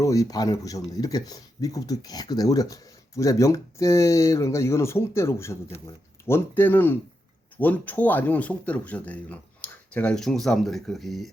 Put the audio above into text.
이 반을 보셔도 돼요. 이렇게 밑굽도 깨끗해요. 우리가 명대인가 이거는 송대로 보셔도 되고요. 원대는 원초 아니면 송대로 보셔도 돼요. 이거는 제가 중국 사람들이 그렇게.